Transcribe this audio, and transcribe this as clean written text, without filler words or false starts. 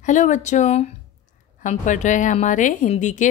Hello बच्चों, हम पढ़ रहे हैं हमारे हिंदी के।